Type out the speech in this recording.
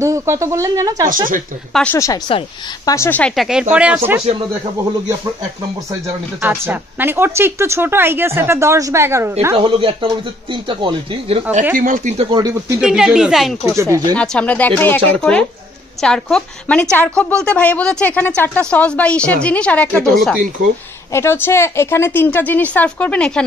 কত বললেন যেন? 400 560 টাকা। 560, সরি 560 টাকা। এরপরে আছে পাশাপাশি আমরা দেখাবো হলো কি আপনার 1 নম্বর সাইজ যারা নিতে চাচ্ছেন। আচ্ছা, মানে ওর চেয়ে একটু ছোট I guess, এটা 10 বা 11 না? এটা হলো কি 1 নম্বর ভিতরে তিনটা কোয়ালিটি, যেরকম একই মাল তিনটা কোয়ালিটি, তিনটা ডিজাইন করছে। আচ্ছা, আমরা দেখাই এক এক করে। চার খোপ, মানে চার খোপ বলতে ভাইয়া বোঝাচ্ছে এখানে চারটা সস বা ইসের জিনিস আর একটা দোসা। তিন খোপ। এটা হচ্ছে এখানে তিনটা জিনিস সার্ভ করবেন, এখানে।